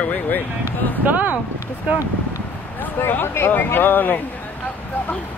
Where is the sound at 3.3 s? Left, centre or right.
Left.